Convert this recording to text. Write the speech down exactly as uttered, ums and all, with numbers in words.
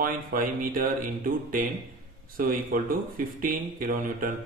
Point five meter into ten, so equal to fifteen kilonewton.